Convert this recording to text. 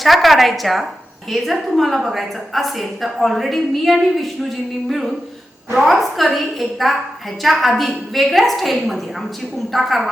कशा काढायच्या हे जर तुम्हाला बघायचं असेल तर ऑलरेडी मी आणि विष्णूजींनी मिळून प्रॉन्स करी एकदा ह्याच्या आधी वेगळ्या स्टाईलमध्ये आमची कुमठा.